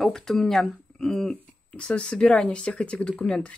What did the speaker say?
Опыт у меня собирания всех этих документов.